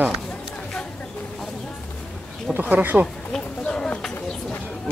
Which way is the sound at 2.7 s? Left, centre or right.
Right.